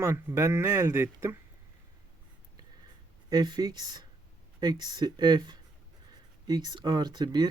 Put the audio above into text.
Ben ne elde ettim? Fx eksi f x artı 1.